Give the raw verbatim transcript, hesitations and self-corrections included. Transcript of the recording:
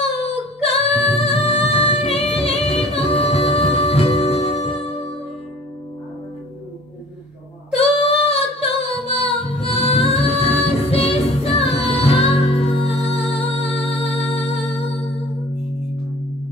Tuo tomang sessa.